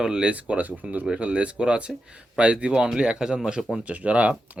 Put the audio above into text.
Less করা আছে, খুব সুন্দর করে একটা লেস করা আছে। প্রাইস দিব অনলি 1950। যারা